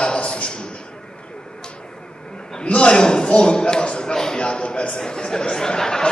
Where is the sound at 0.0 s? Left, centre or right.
Left.